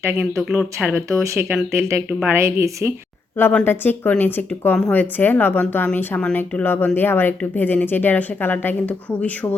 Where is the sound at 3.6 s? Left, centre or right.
Left.